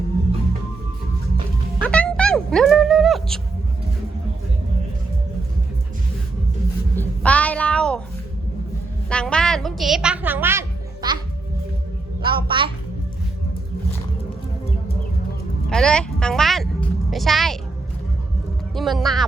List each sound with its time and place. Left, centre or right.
1.8 s music: centre
6.9 s a sound: centre
9.0 s a woman's voice: centre
12.2 s a sound: centre
15.7 s music: centre
18.7 s speech: centre